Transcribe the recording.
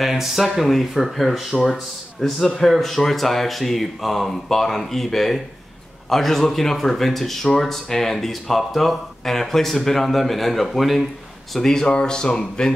And secondly, for a pair of shorts, this is a pair of shorts I actually bought on eBay. I was just looking up for vintage shorts and these popped up, and I placed a bid on them and ended up winning. So these are some